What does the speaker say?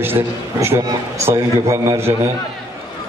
Sayın Gökhan Mercan'ı.